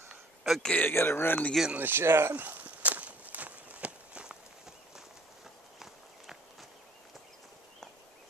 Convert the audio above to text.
Okay, I gotta run to get in the shot.